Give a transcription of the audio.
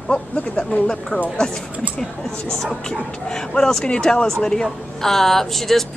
Oh, look at that little lip curl. That's funny. She's so cute. What else can you tell us, Lydia? She just